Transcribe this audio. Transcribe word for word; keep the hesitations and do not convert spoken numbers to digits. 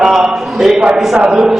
एक वाटी साजूक.